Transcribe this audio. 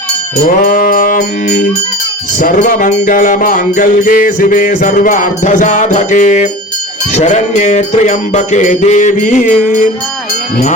ఓం సర్వమంగళమాంగళ్యే శివే సర్వార్థసాధకే శరణ్యే త్ర్యంబకే దేవి.